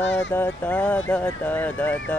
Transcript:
哒哒哒哒哒哒。